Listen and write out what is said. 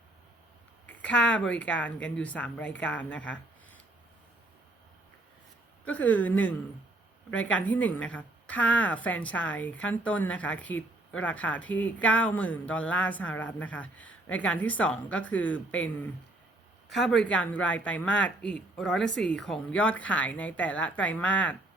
ค่าบริการกันอยู่ 3 รายการนะคะ ก็คือ 1 รายการที่ 1 นะคะ ค่าแฟรนไชส์ขั้นต้นนะคะ คิดราคาที่ 90,000 ดอลลาร์สหรัฐนะคะ รายการที่ 2 ก็คือเป็นค่าบริการรายไตรมาสอีกร้อยละ4ของยอดขายในแต่ละไตรมาส